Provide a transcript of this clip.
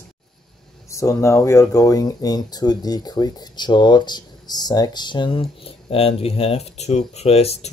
So now we are going into the quick charge section, and we have to press